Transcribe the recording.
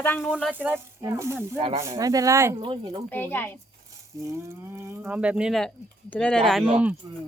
ตั้งนู้นแล้วจะได้เห็นเหมือนเพื่อน ไม่เป็นไร เปใหญ่ เอาแบบนี้แหละ จะได้หลายๆมุม